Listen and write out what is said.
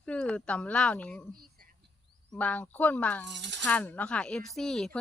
คือตำลาวนี่ บางคนบางท่านเนาะค่ะ FC เพิ่น